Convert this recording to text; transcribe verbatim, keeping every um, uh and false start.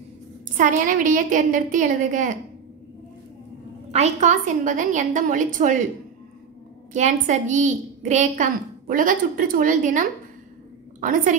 சரியான விடையை தேர்ந்தெடுத்து எழுதுக. ஐகாஸ் என்பதன் எந்த மொழி சொல்? ஆன்சர் இ கிரேக்கம். உலக சுற்றுச்சூழல் தினம் அனுசரி.